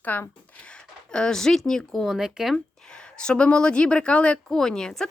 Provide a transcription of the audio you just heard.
Житні коники, щоб молоді брикали як коні. Це